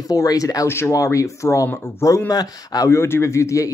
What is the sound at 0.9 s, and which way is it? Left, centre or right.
Speech, left.